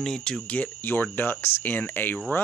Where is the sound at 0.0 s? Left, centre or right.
Centre.